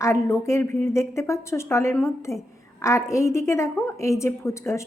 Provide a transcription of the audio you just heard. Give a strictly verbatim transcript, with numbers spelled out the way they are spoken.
আর লোকের ভিড় দেখতে পাচ্ছ স্টলের মধ্যে। আর এই দিকে দেখো, এই যে ফুচকা।